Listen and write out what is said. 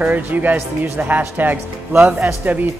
Encourage you guys to use the hashtags LoveSWT